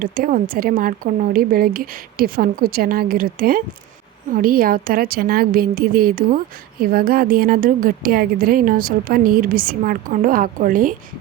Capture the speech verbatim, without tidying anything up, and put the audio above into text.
ಒಂದ್ಸರಿ ಮಾಡ್ಕೊಂಡು ನೋಡಿ, ಬೆಳಗ್ಗೆ ಟಿಫನ್ಗೂ ಚೆನ್ನಾಗಿರುತ್ತೆ. ನೋಡಿ ಯಾವ ಥರ ಚೆನ್ನಾಗಿ ಬೆಂದಿದೆ ಇದು. ಇವಾಗ ಅದೇನಾದರೂ ಗಟ್ಟಿಯಾಗಿದ್ದರೆ ಇನ್ನೊಂದು ಸ್ವಲ್ಪ ನೀರು ಬಿಸಿ ಮಾಡಿಕೊಂಡು ಹಾಕ್ಕೊಳ್ಳಿ.